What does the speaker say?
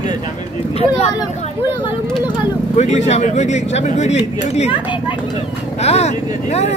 Quickly Shamir, quickly Shamir, quickly, quickly. हाँ।